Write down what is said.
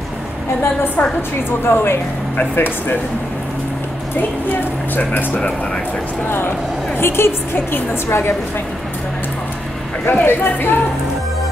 And then the sparkle trees will go away. I fixed it. Thank you. Actually, I messed it up, then I fixed it. Oh. He keeps kicking this rug every time he comes in our call. I got big feet. Let's go.